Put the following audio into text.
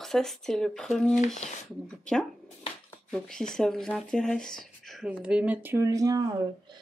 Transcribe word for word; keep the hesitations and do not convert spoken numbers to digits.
Ça, c'était le premier bouquin. Donc si ça vous intéresse, je vais mettre le lien euh,